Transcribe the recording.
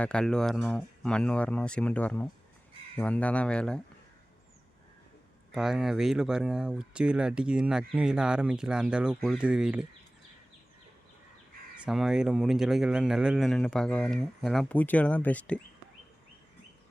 கல் வரணும், மண் வரணும், சிமெண்ட் வரணும். இது வந்தால் தான் வேலை. பாருங்கள் வெயில் பாருங்கள், உச்சி வெயில் அடிக்குது. இன்னும் அக்னி வெயில் ஆரம்பிக்கல, அந்த அளவுக்கு கொளுத்துது வெயில். செம வெயில். முடிஞ்ச அளவுக்கு எல்லாம் நிழல்ல நின்று பார்க்க வரீங்க. எல்லாம் பூச்சி வேலை தான் பெஸ்ட்டு.